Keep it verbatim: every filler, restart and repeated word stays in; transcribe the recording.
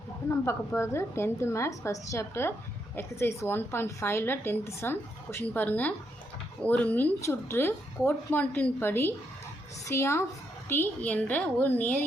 இப்போ நம்ம பார்க்க போகிறது tenth maths first chapter exercise one point ஃபைவ்ல tenth some question பாருங்கள். ஒரு மின் சுற்று கோட்பாட்டின்படி C of D என்ற ஒரு நேரிய.